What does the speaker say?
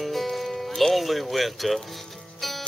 Lonely winter.